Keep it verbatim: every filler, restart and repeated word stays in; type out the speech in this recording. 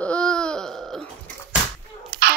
Uh.